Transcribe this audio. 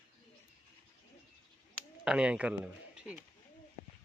આની અહીં કરી લેવાય. ઠીક.